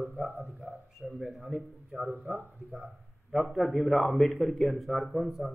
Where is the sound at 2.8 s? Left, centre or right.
Centre.